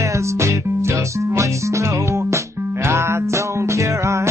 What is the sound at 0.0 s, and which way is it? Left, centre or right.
Music, right.